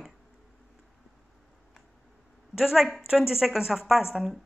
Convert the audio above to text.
Just like 20 seconds have passed and